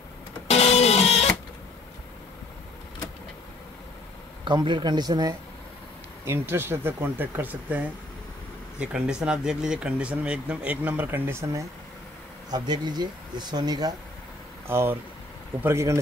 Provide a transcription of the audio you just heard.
Complete condition है। Interest है तो कांटेक्ट कर सकते हैं। ये कंडीशन आप देख लीजिए, कंडीशन में एकदम एक नंबर कंडीशन है। आप देख लीजिए ये सोनी का और ऊपर की कंडीशन।